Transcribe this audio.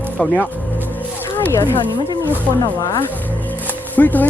แถวเนี้ย ใช่เหรอแถวนี้มันจะมีคนเหรอวะ เฮ้ยเตย